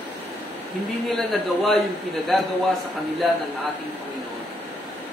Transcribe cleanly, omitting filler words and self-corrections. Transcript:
Hindi nila nagawa yung pinagagawa sa kanila ng ating Panginoon.